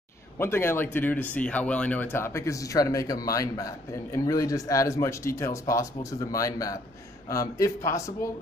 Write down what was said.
One thing I like to do to see how well I know a topic is to try to make a mind map and really just add as much detail as possible to the mind map. If possible,